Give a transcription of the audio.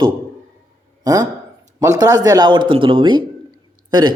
हां, मला त्रास द्यायला आवडतं ना तुला बबी? अरे.